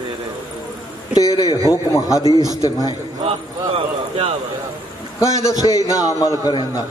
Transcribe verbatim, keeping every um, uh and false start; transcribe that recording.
तेरे हुक्म हदीस ते मैं कहीं दसे ही ना अमल करेंदा।